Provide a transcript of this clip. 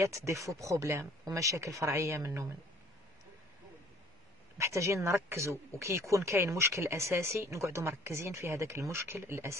Des faux problèmes ومشاكل فرعية منه من. محتاجين نركزوا، وكي يكون كاين مشكل أساسي نقعدوا مركزين في هذاك المشكل الأساسي.